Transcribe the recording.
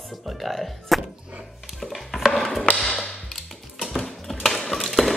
Super geil.